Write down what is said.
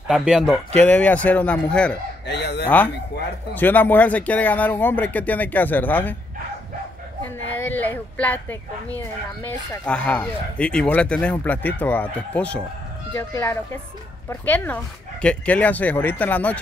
Estás viendo qué debe hacer una mujer. Ella duerme en mi cuarto. Si una mujer se quiere ganar un hombre, ¿qué tiene que hacer, sabes? Tenerle un plato de comida en la mesa. Ajá. Y vos le tenés un platito a tu esposo. Yo claro que sí. ¿Por qué no? ¿Qué le haces ahorita en la noche?